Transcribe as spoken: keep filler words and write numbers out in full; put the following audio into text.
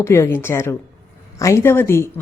ఉపయోగించారు. ఐదవది.